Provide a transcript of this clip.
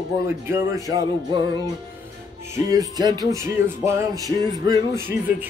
Whirling dervish out of world. She is gentle, she is wild, she is brittle, she's a